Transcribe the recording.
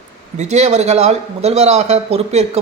விஜய் அவர்களால் முதல்வராக பொறுப்பேற்க.